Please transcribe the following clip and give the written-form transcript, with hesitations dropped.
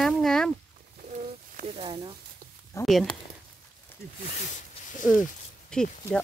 ามงาม เออ เสียดายเนาะ เอาเห็น เออ พี่ เดี๋ยว